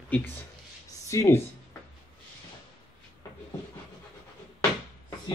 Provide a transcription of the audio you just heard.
X. Sinus.